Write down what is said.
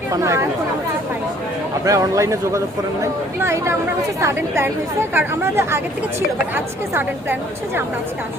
না, এখনো হচ্ছে পাইনি। আপনারা অনলাইনে যোগাযোগ করেন নাই? না, এটা আমরা হচ্ছে সাডেন প্ল্যান হয়েছে, কারণ আমাদের আগে থেকে ছিল, বাট আজকে সাডেন প্ল্যান হচ্ছে যে আমরা আজকে আসবো।